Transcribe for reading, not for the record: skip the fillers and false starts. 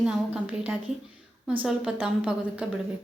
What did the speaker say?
ನಾವು ಕಂಪ್ಲೀಟಾಗಿ ಒಂದು ಸ್ವಲ್ಪ ತಂಪಾಗೋದಕ್ಕೆ ಬಿಡಬೇಕು.